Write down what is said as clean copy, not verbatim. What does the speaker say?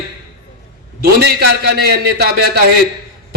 दोन्ही कारखाने यांनी ताब्यात आहेत.